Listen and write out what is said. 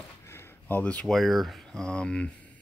All this wire.